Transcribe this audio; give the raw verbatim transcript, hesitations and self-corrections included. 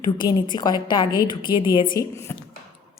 ঢুকিয়ে নিচ্ছি, কয়েকটা আগেই ঢুকিয়ে দিয়েছি।